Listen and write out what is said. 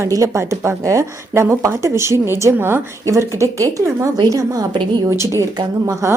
வண்டியில பார்த்துப்பாங்க. நம்ம பார்த்த விஷயம் நிஜமா, இவர்கிட்ட கேட்கலாமா வேணாமா அப்படின்னு யோசிச்சுட்டே இருக்காங்க மகா.